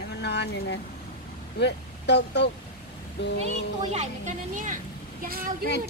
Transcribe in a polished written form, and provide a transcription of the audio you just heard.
มันนอนอยู่นะ เว้ยตกตก ดู นี่ตัวใหญ่เหมือนกันนะเนี่ย ยาวยืด